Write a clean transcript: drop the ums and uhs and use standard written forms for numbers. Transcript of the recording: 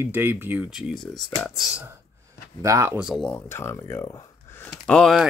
Debut. Jesus, that was a long time ago. All right.